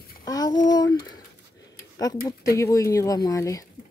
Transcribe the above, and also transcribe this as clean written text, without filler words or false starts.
А он, как будто его и не ломали.